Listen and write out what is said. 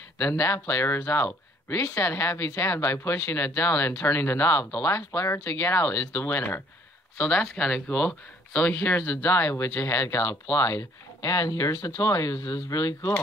Then that player is out. Reset Happy's hand by pushing it down and turning the knob. The last player to get out is the winner. So that's kind of cool. So here's the die which it had got applied. And here's the toy. This is really cool.